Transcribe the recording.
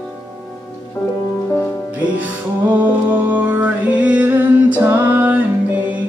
Before even time began.